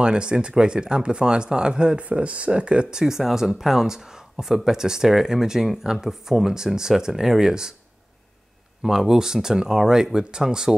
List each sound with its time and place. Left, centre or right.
0.0 s speech: centre
8.8 s speech: centre